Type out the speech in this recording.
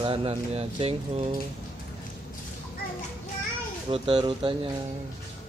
Perjalanannya Cheng Ho, rute-rutenya.